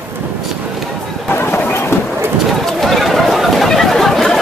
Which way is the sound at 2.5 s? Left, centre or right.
Centre.